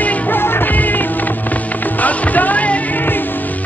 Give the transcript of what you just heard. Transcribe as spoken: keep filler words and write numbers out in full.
Burning! I'm dying!